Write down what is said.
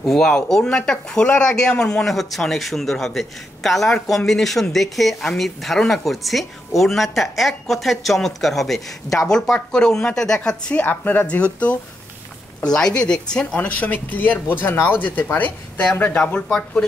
Wow, ওড়নাটা খোলার আগে আমার মনে হচ্ছে অনেক সুন্দর হবে। কালার কম্বিনেশন দেখে আমি ধারণা করছি ওড়নাটা এক কথায় চমৎকার হবে। ডাবল পার্ট করে ওড়নাটা দেখাচ্ছি, আপনারা যেহেতু লাইভে দেখছেন অনেক সময় ক্লিয়ার বোঝা নাও যেতে পারে, তাই আমরা ডাবল পার্ট করে।